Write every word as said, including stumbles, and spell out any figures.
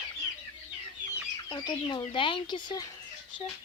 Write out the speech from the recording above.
А тут молоденькі ще.